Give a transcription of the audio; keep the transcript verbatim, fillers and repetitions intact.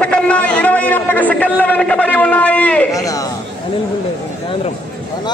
కన్నా ఇరవై నాలుగు సెకండ్ల వెనుకబడి ఉన్నాయి.